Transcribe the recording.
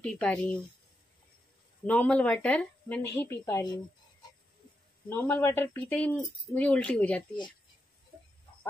P पा रही हूँ, नॉर्मल वाटर मैं नहीं पी पा रही हूँ। नॉर्मल वाटर पीते ही मुझे उल्टी हो जाती है।